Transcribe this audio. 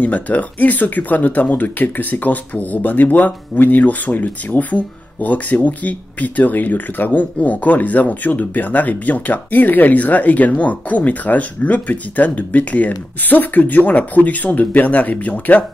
Animateur. Il s'occupera notamment de quelques séquences pour Robin des Bois, Winnie l'ourson et le Tigre fou, Rox et Rouky, Peter et Elliot le Dragon ou encore les aventures de Bernard et Bianca. Il réalisera également un court-métrage, Le Petit Âne de Bethléem. Sauf que durant la production de Bernard et Bianca,